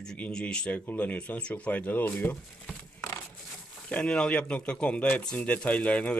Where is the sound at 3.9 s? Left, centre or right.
Centre.